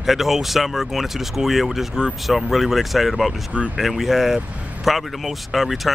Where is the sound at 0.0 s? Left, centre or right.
Centre.